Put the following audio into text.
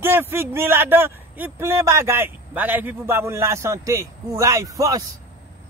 Gen fig mi ladan, li plen bagay. Bagay ki pou ba moun lasante, kouray, fòs.